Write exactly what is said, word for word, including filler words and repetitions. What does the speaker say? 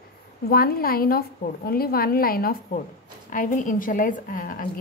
One line of code, only one line of code. I will initialize uh, again.